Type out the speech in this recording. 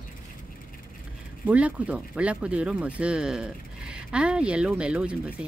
몰라코도 이런 모습. 아, 옐로우 멜로우 좀 보세요.